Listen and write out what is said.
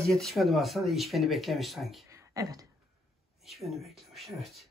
Yetişmedim aslında, iş beni beklemiş sanki. Evet. İş beni beklemiş, evet.